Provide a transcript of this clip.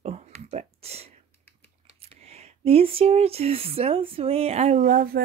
But these two are just so sweet. I love